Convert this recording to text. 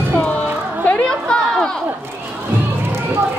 제리 오빠!